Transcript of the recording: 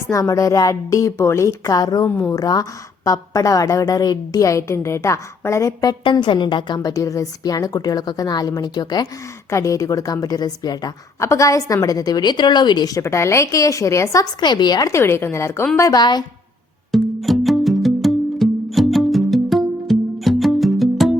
നമ്മുടെ ഒരു അടിപൊളി കറുമുറ പപ്പട വട ഇവിടെ റെഡി ആയിട്ടുണ്ട് കേട്ടോ. വളരെ പെട്ടെന്ന് തന്നെ ഉണ്ടാക്കാൻ പറ്റിയൊരു റെസിപ്പിയാണ്. കുട്ടികൾക്കൊക്കെ 4 മണിക്കൊക്കെ കടിയേറ്റി കൊടുക്കാൻ പറ്റിയ റെസിപ്പി കേട്ടോ. അപ്പോൾ ഗായ്സ്, നമ്മുടെ ഇന്നത്തെ വീഡിയോ ഇത്രയുള്ളൂ. വീഡിയോ ഇഷ്ടപ്പെട്ടാൽ ലൈക്ക് ചെയ്യുക, ഷെയർ ചെയ്യുക, സബ്സ്ക്രൈബ് ചെയ്യുക. അടുത്ത വീഡിയോ എല്ലാവർക്കും ബൈ ബൈ.